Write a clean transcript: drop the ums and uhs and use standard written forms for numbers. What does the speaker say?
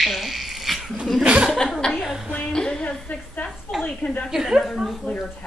Korea claims it has successfully conducted another nuclear test.